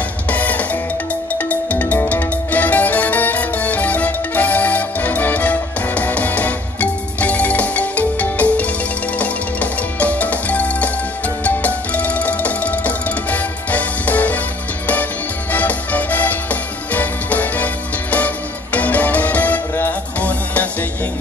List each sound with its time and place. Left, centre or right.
0.3 s music: centre
15.5 s music: centre